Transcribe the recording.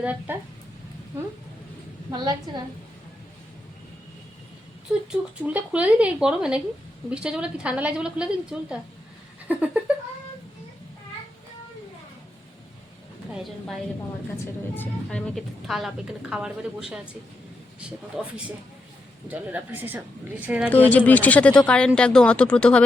ওয়েদারটা ভালো লাগছে না? চুলটা খুলে দিলি এই গরমে নাকি? বৃষ্টি হচ্ছে বলে কি ঠান্ডা লাগছে বলে খুলে দিলি চুলটা? একজন বাইরে বাবার কাছে রয়েছে, আর আমি থালা এখানে খাবার বেড়ে বসে আছি। সে অফিসে, জলের অফিসে সব। তো এই যে বৃষ্টির সাথে তো কারেন্ট একদম অতপ্রতভাবে।